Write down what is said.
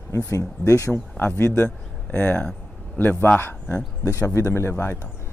Enfim, deixam a vida levar, né? Deixa a vida me levar e tal.